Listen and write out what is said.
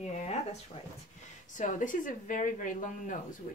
Yeah, that's right. So this is a very, very long nose, which